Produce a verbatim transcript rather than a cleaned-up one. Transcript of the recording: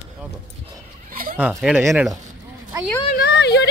ಹಾಂ ಹೇಳು, ಏನು ಹೇಳು? ಅಯ್ಯೋ.